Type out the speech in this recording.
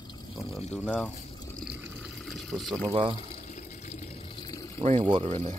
So I'm going to do now is put some of our rainwater in there.